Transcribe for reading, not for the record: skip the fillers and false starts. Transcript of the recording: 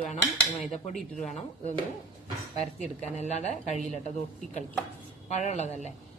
വേണം, മൈദപ്പൊടി ഇട്ടിട്ട് വേണം ഇതൊന്ന് പരത്തിയെടുക്കാൻ, അല്ലാതെ കഴിയില്ല കേട്ടോ, അത് ഒട്ടിക്കളിക്കും, പഴമുള്ളതല്ലേ.